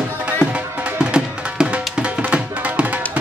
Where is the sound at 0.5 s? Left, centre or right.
Centre.